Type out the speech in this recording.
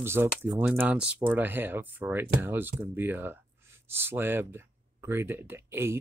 Up, the only non-sport I have for right now is going to be a slabbed graded 8.